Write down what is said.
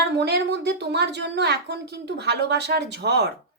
মনের মধ্যে তোমার জন্য এখন কিন্তু ভালোবাসার ঝড়।